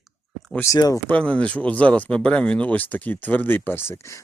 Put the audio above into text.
Ось я впевнений, що от зараз ми беремо, він ось такий твердий персик.